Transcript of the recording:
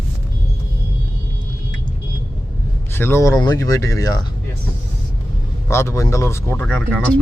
செல்வபுரம் நோக்கி போயிட்டு இருக்கிறியா? எஸ். பார்த்து போய். இந்த ஒரு ஸ்கூட்டருக்காக இருக்கு. ஆனால்.